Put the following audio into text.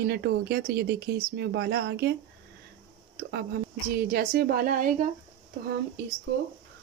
Minute हो गया तो ये देखें इसमें उबाला आ गया। तो अब हम जी जैसे उबाला आएगा तो हम इसको।